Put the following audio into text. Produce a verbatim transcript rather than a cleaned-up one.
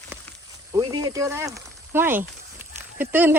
อุ้ยนี่เจอแล้ว ห้วยคือตื้น.